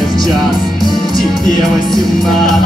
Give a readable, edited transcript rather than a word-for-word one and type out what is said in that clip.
Час, тебе 18.